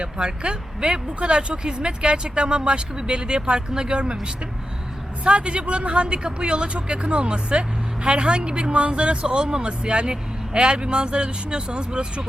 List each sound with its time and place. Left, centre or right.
0.0 s speech: right
5.2 s speech: right